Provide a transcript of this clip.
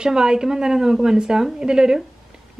വായിക്കുമ്പം തന്നെ നമുക്ക് മനസ്സിലാവും ഇതിലൊരു